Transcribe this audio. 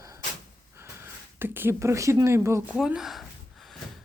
Такий прохідний балкон.